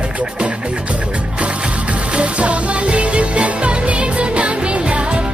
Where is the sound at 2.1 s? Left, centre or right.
Right.